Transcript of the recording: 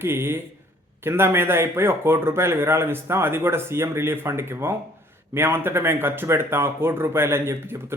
కింద మీద అయిపోయి 1 కోటి రూపాయలు విరాళం ఇస్తాం, అది కూడా సీఎం రిలీఫ్ ఫండ్కి ఇవ్వం, మేమంతటా మేము ఖర్చు పెడతాం 1 కోటి రూపాయలు అని చెప్పి చెబుతున్నారు.